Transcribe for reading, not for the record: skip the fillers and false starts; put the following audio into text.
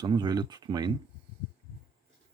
Öyle tutmayın.